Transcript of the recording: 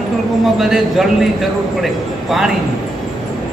સંકલ્પોમાં બધે જળની જરૂર પડે, પાણીની.